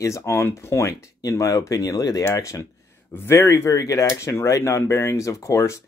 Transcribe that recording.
is on point, in my opinion. Look at the action. Very, very good action. Riding on bearings, of course.